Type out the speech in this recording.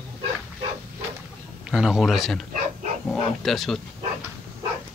Mana xo'roz yana. Bittasi.